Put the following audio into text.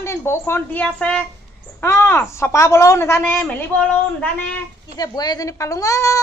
দিন বৰষুণ দি আছে, চপাবলৈও নাজানে, মেলিবলৈও নাজানে। কি যে বোৱাৰী এজনী পালোং।